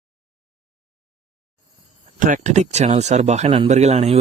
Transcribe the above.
Tractor Tech channel சார்பாக நண்பர்கள் அனைவருக்கும்.